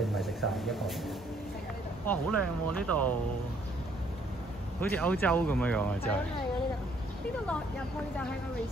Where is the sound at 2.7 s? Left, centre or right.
Centre.